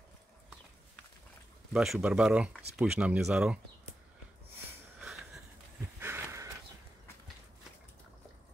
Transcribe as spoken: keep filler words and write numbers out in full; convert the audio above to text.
Basiu, Barbaro, spójrz na mnie, Zaro.